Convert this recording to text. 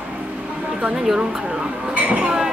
이거는 이런 컬러.